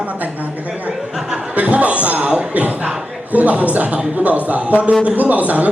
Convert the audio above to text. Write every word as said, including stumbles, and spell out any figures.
มาแต่งงานกันครับเนี่ย เป็นคู่บ่าวสาว คู่บ่าวสาว เป็นคู่บ่าวสาว พอดูเป็นคู่บ่าวสาวแล้ว